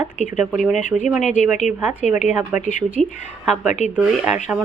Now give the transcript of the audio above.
কিছুটা পরিমাণে সুজি, মানে যেই বাটির ভাত সেই বাটির হাফ বাটি সুজি, হাফ বাটি দই আর সামান্য।